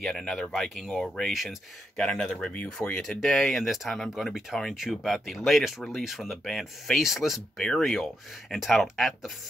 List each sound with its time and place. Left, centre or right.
0.0 s speech: centre
1.1 s speech: centre
2.0 s speech: centre
2.9 s speech: centre
7.5 s speech: centre